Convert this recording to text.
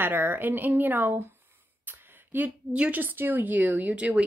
And you know, you just do you. You do what